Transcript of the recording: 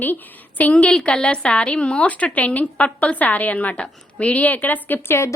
Single colour saree, most trending purple saree అనమాట. Video ఎక్కడ skip చేయొద్దు.